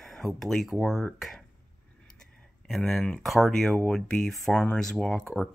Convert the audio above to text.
Oblique work. And then cardio would be farmer's walk or